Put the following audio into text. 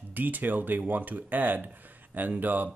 detail they want to add. And